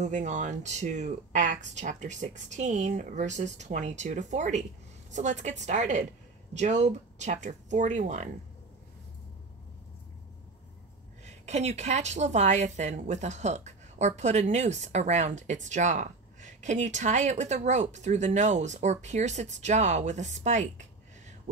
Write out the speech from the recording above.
Moving on to Acts chapter 16, verses 22 to 40. So let's get started. Job chapter 41. Can you catch Leviathan with a hook or put a noose around its jaw? Can you tie it with a rope through the nose or pierce its jaw with a spike?